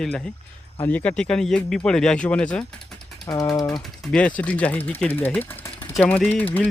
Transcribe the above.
आहे आणि एका ठिकाणी एक बी पडेल या हिशोबाने याचं बिया सेटिंग जे आहे ही केलेली आहे. याच्यामध्ये विल.